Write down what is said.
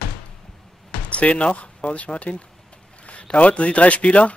10 noch. Vorsicht, Martin. Da unten sind die drei Spieler.